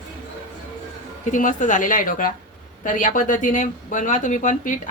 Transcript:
किती मस्त झालेला आहे ढोकळा. तर या पद्धतीने बनवा तुम्ही पण पीठ.